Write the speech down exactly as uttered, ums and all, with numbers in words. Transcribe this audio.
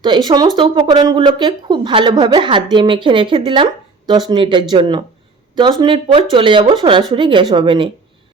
তো এই সমস্ত উপকরণগুলোকে খুব ভালোভাবে হাত দিয়ে মেখে রেখে দিলাম দশ মিনিটের জন্য। দশ মিনিট পর চলে যাব সরাসরি গ্যাস ওভেনে।